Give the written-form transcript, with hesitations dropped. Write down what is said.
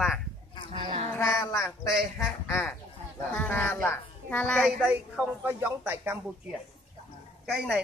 Thala, T H A, Thala. Cây đây không có giống tại Campuchia. Cây này.